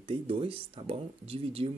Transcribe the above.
42, tá bom? Dividir